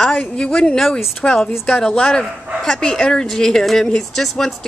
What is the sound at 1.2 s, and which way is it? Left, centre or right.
Speech, left.